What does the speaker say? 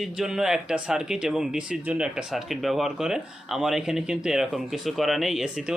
জন্য একটা সার্কিট এবং ডিসির জন্য একটা সার্কিট ব্যবহার করে। আমার এখানে কিন্তু এরকম কিছু করা নেই, এসিতেও।